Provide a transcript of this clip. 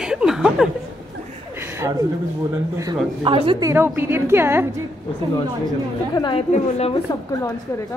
आरज़ू ने कुछ बोला नहीं तो उसे लॉन्च नहीं। आरज़ू, तेरा ओपिनियन क्या है? उसे लॉन्च नहीं करना। खनायत ने बोला वो सबको लॉन्च करेगा।